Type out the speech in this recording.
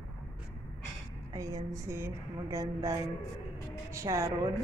Ayan si magandang Sharon.